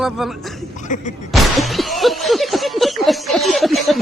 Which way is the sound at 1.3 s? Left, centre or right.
Centre.